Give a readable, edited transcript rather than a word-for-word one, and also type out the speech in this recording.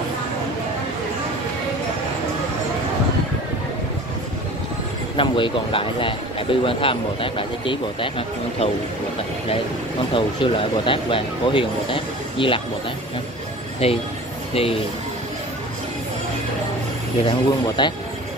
Năm vị còn lại là Đại Bi Quan Thế Âm Bồ Tát, Đại Thế Chí Bồ Tát, Văn Thù Bồ Tát, Đại Văn Thù Sư Lợi Bồ Tát và Phổ Hiền Bồ Tát, Di Lặc Bồ Tát. Thì Địa Tạng Vương Bồ Tát.